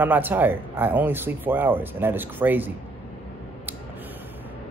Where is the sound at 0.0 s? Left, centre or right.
Centre.